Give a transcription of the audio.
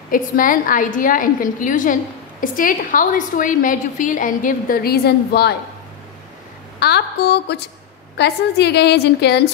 Its main idea and conclusion. State how the story made you feel and give the reason why. आपको कुछ questions दिए गए हैं जिनके।